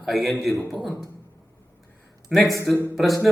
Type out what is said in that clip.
ING ರೂಪ ಬಂತು. Next ಪ್ರಶ್ನೆ.